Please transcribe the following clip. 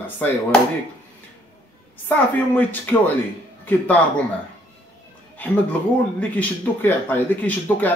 العصي وهذيك. صافي هما يتكاو عليه كيتضاربوا معاه. حمد الغول اللي كيشدو كيعطيه، اللي كيشدو.